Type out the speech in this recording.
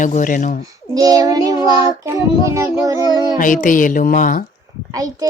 వినగోరెను. దేవుని వాక్యము వినగోరెను. అయితే ఎలుమా. అయితే.